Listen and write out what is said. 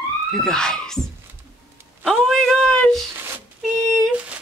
You guys. Oh my gosh.